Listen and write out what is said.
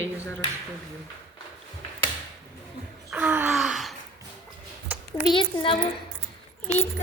Я її зараз поб'ю. Бідна, бідна.